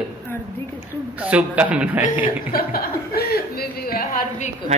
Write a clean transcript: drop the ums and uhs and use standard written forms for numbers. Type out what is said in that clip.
हार्दिक शुभकामनाएं। हार्दिक।